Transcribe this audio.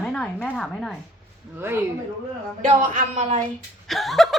ให้หน่อย แม่ถามให้หน่อย เฮ้ย ไม่รู้เรื่องแล้ว ดออัมอะไร